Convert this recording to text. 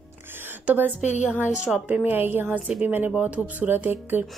तो बस फिर यहाँ इस शॉप पे मैं आई, यहाँ से भी मैंने बहुत खूबसूरत एक